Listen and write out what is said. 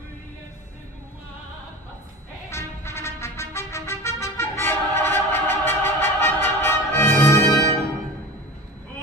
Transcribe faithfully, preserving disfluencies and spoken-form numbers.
Laissez-moi passer.